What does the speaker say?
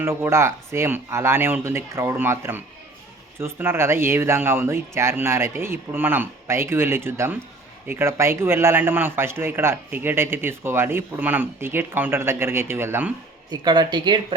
కూడా సేమ్ అలానే ఉంటుంది క్రౌడ్ మాత్రం. చూస్తున్నారు కదా ఏ విధంగా ఉందో ఈ చార్మినార్ అయితే. ఇప్పుడు మనం పైకి వెళ్ళి చూద్దాం. ఇక్కడ పైకి వెళ్ళాలంటే మనం ఫస్ట్ ఇక్కడ టికెట్ అయితే తీసుకోవాలి. ఇప్పుడు మనం టికెట్ కౌంటర్ దగ్గరికి అయితే వెళ్దాం. ఇక్కడ టికెట్.